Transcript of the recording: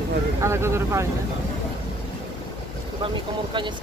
Ale go dorwali. Chyba mi komórka nie.